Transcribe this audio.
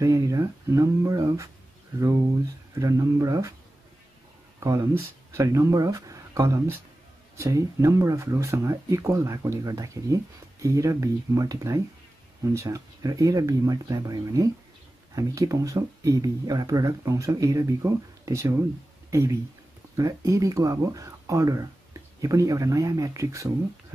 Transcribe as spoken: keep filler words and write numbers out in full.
र यहाँनिर number of rose raw number of columns sorry number of columns चाहिँ number of रोसँग equal भएकोले गर्दाखेरि ए र B multiply हुन्छ। र ए र B multiply भयो भने हामी के पाउँछौँ? एबी, एउटा प्रडक्ट पाउँछौँ ए र बीको, त्यो चाहिँ हो एबी। र एबीको अब अर्डर, यो पनि एउटा नयाँ म्याट्रिक्स हो।